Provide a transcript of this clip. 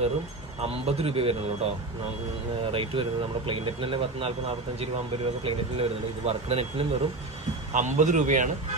വെറും 50 രൂപ വരുന്നുള്ളൂ കേട്ടോ റേറ്റ് വരുന്നത്. നമ്മുടെ പ്ലെയിൻ നെറ്റിന് തന്നെ 10, 40, 45 രൂപ, 50 രൂപ പ്ലെയിൻ നെറ്റിന് വരുന്നുണ്ട്. ഇത് വർക്ക്ഡ് നെറ്റിനും വെറും 50 രൂപയാണ്.